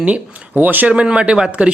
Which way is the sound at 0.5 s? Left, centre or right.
Right.